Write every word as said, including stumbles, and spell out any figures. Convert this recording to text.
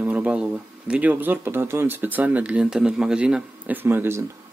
Рыболовы. Видеообзор подготовлен специально для интернет-магазина F-Magazine.